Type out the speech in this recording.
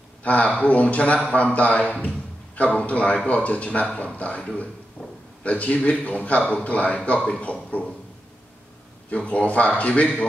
ถ้าหากพระองค์ชนะความตาย ข้าพระองค์ทั้งหลายก็จะชนะความตายด้วย และชีวิตของข้าพระองค์ทั้งหลายก็เป็นของพระองค์ จึงขอฝากชีวิตของ